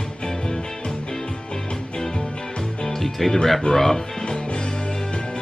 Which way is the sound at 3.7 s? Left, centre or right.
Centre.